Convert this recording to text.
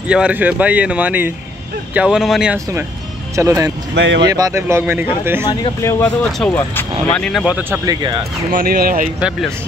ये हमारे शोएब भाई, ये नुमानी। क्या हुआ नुमानी आज तुम्हें? चलो रहने, ये बातें ब्लॉग में नहीं करते। नुमानी का प्ले हुआ तो अच्छा हुआ, नुमानी ने बहुत अच्छा प्ले किया यार। नुमानी ने भाई फैबुलस।